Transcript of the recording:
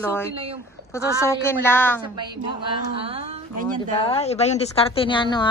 Tutusukin lang. May bunga. Ah. Ganyan Oh, diba? Iba yung diskarte niya, ano.